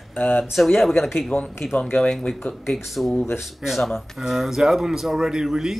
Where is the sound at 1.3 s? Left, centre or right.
Left.